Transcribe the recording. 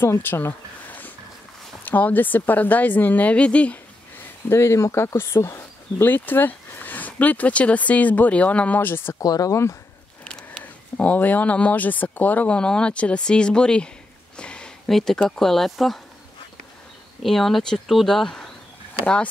Sunčano. Ovde se paradajz ni ne vidi. Da vidimo kako su blitve. Blitva će da se izbori, ona može sa korovom. Ona može sa korovom, ona će da se izbori. Vidite kako je lepa. I ona će tu da raste.